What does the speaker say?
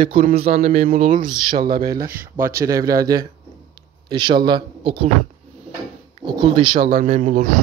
Kurumuzdan da memnun oluruz inşallah beyler. Bahçelievler'de inşallah okul da inşallah memnun olur.